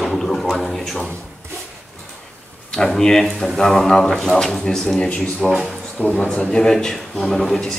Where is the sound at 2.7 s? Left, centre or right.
Centre.